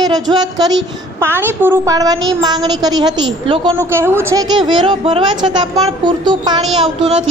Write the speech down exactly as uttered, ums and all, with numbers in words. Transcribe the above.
રજૂઆત કરી પાણી પૂરું પાડવાની માંગણી કરી હતી. લોકોનું કહેવું છે કે વેરો ભરવા છતાં પણ પૂરતું પાણી આવતું નથી.